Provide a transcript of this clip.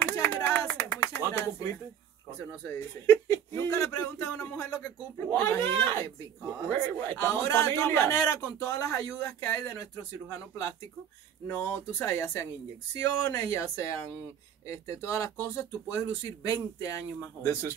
Muchas gracias, muchas ¿Cuánto gracias. Cumpliste? Eso no se dice. Nunca le preguntas a una mujer lo que cumple, porque Why not? Imagínate, because. Right, estamos en Ahora, de todas familia. Maneras, con todas las ayudas que hay de nuestro cirujano plástico, no, tú sabes, ya sean inyecciones, ya sean todas las cosas, tú puedes lucir 20 años más joven. This is